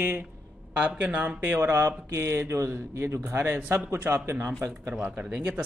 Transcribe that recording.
आपके नाम पे और आपके जो ये जो घर है सब कुछ आपके नाम पर करवा कर देंगे।